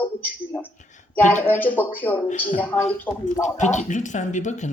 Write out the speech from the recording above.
Uçmuyor. Yani önce bakıyorum içinde hangi tohumlar var. Peki lütfen bir bakın.